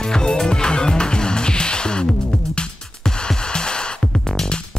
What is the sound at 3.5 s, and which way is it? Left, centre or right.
Music, left.